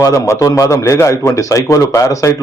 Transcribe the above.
మతోన్మాదం లేక ఇటువంటి సైకోలు, పారాసైట్లు.